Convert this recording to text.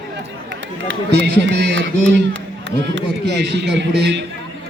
3 শটে 1 গোল। অপরপক্ষে শিকারপুরের।